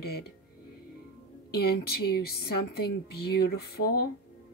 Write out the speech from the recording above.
Into something beautiful.